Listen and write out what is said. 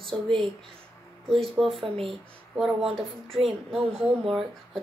A week. Please vote for me. What a wonderful dream. No homework. A